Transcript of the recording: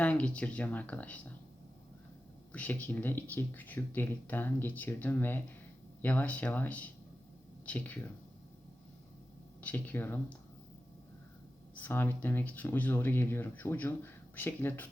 Geçireceğim arkadaşlar. Bu şekilde iki küçük delikten geçirdim ve yavaş yavaş çekiyorum. Çekiyorum. Sabitlemek için ucu doğru geliyorum. Şu ucu bu şekilde.